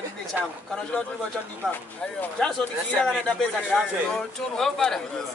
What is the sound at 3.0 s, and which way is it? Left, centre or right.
A man's voice, centre.